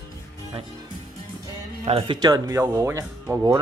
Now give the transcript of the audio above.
Đấy. Đây là phía trên cái vỏ gỗ nhá, vỏ gỗ.